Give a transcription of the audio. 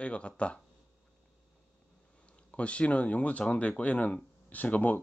A가 같다. 그 C는 0보다 작은 데 있고 A는 있으니까 뭐.